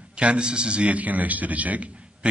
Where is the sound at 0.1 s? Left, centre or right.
Right.